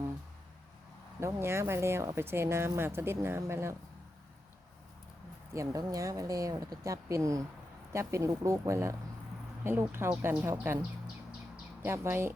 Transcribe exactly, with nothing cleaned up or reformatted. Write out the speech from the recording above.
ดอกหญ้าไปแล้วเอาไปแช่น้ำมาสะเด็ดน้ำไปแล้ว เตรียมดอกหญ้าไปแล้ว แล้วก็จับเป็นจับเป็นลูกๆไว้แล้ว ให้ลูกเท่ากันเท่ากัน จับไว้